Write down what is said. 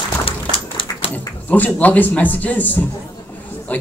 Don't you love his messages? Like,